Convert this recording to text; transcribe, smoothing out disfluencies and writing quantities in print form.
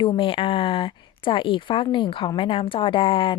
ดูเมอา จากอีกฟากหนึ่งของแม่น้ำจอร์แดน